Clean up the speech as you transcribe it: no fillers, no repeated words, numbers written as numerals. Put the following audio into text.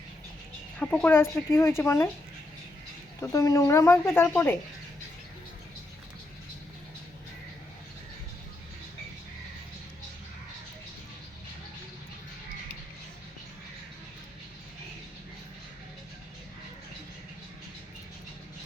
হাঁপু করে আসলে কি হয়েছে মানে? তো তুমি নোংরা মাখবে তারপরে?